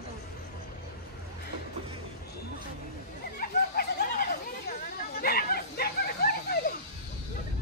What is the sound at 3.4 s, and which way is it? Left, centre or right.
Chatter, left.